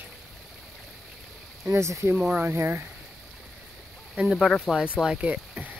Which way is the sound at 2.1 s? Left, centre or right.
Right.